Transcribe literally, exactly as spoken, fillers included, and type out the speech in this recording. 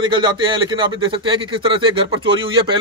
निकल जाते हैं। लेकिन आप देख सकते हैं कि किस तरह से घर पर चोरी हुई है। पहले।